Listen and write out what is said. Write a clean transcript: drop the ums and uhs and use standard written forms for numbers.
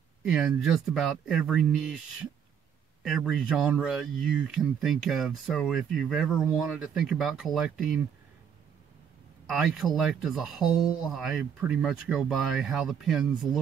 In just about every niche, every genre you can think of. So if you've ever wanted to think about collecting, iCollect as a whole, I pretty much go by how the pins